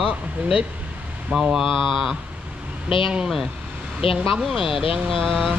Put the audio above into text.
Đó, Phoenix màu đen nè, đen bóng nè, đen.